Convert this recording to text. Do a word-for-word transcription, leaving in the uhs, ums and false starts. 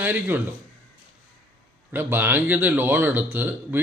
ആയിരിക്കുമല്ലോ. ഇവിടെ ബാങ്കിൽ നിന്ന് ലോൺ എടുത്ത്.